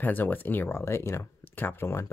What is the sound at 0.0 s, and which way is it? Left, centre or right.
Speech, left.